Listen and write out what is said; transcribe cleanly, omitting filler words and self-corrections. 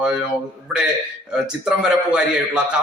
ഇവിടെ ചിത്രം വരപ്പുകാരിയായിട്ടുള്ള